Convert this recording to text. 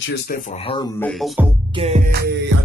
Here stand for Hermes. Okay.